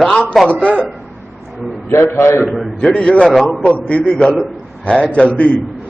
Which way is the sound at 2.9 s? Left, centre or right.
Centre.